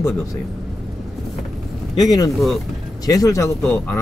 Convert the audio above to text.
방법이 없어요. 여기는 뭐 제설 작업도 안.